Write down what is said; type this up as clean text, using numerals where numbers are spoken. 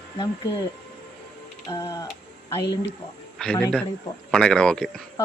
നമുക്ക് ഐലൻഡിൽ പോവാം. ഐലൻഡ്? പണയക്കടയിൽ പോവാം. പണയക്കട, ഓക്കെ.